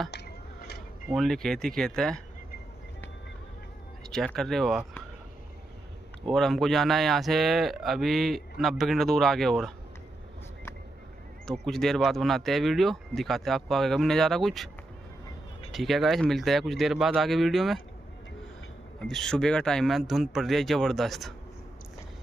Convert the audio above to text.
Only खेत ही खेत है, चेक कर रहे हो आप। और हमको जाना है यहाँ से अभी 90 किलोमीटर दूर आगे और, तो कुछ देर बाद बनाते हैं वीडियो, दिखाते हैं आपको आगे का भी नज़ारा कुछ। ठीक है गाइस, मिलते हैं कुछ देर बाद आगे वीडियो में। अभी सुबह का टाइम है, धुंध पड़ रही है ज़बरदस्त।